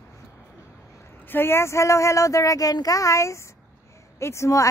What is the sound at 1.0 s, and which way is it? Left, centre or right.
Speech, left.